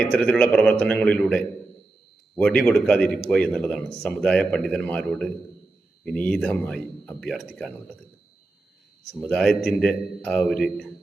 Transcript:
ഇത്തരത്തിലുള്ള പ്രവർത്തനങ്ങളിലൂടെ വടി കൊടുക്കാതിരിക്കുക എന്നുള്ളതാണ് സമുദായ പണ്ഡിതന്മാരോട് വിനീതമായി അഭ്യർത്ഥിക്കാനുള്ളത്. സമുദായത്തിന്റെ ആ ഒരു